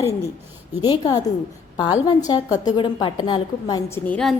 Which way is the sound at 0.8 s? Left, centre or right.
Centre.